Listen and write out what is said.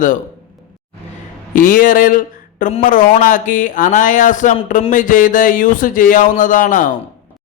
ഇയറിൽ ട്രിമ്മർ ഓണാക്കി അനായാസം ട്രിം ചെയ്ത് യൂസ് ചെയ്യാവുന്നതാണ്.